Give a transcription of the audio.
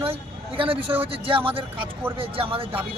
নয়, এখানে বিষয় হচ্ছে যে আমাদের কাজ করবে, যে আমাদের দাবি।